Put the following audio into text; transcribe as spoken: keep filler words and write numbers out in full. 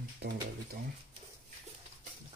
Tong la le tong.